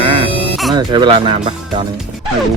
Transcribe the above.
น่าจะใช้เวลานานปะจานนี้ไม่รู้